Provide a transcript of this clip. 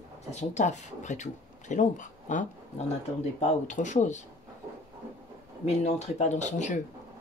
C'est son taf, après tout. C'est l'ombre, hein. N'en attendez pas autre chose. Mais n'entrez pas dans son jeu.